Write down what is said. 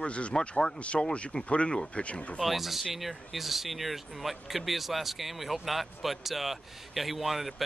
Was as much heart and soul as you can put into a pitching performance. Well, he's a senior. He's a senior. It could be his last game. We hope not. But he wanted it.